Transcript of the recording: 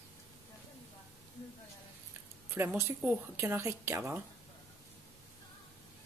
För det måste ju gå kunna skicka, va?